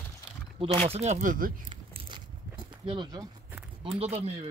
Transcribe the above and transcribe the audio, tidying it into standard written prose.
Budamasını yapıverdik. Gel hocam. Bunda da meyve.